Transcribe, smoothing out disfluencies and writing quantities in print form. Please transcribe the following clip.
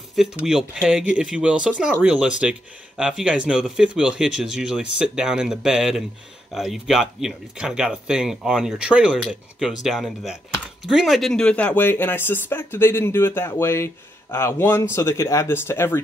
Fifth wheel peg, if you will. So it's not realistic. If you guys know, the fifth wheel hitches usually sit down in the bed, and you've got, you know, you've kind of got a thing on your trailer that goes down into that. Greenlite didn't do it that way, and I suspect they didn't do it that way. One, so they could add this to every